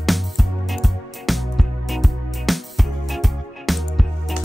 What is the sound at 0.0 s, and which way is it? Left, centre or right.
Music, centre.